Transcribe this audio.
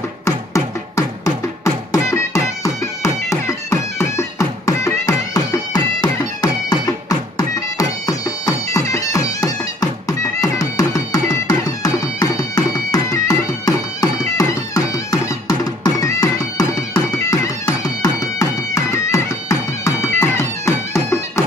(no speech)